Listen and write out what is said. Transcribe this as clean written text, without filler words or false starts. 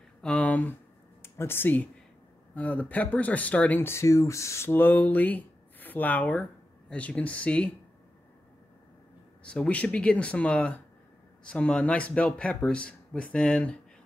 Let's see. The peppers are starting to slowly flower, as you can see. So we should be getting some nice bell peppers within.